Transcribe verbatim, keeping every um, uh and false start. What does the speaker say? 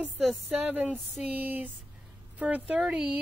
The seven seas. For thirty